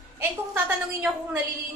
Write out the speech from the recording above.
And kung tatanungin niyo kung nalilinis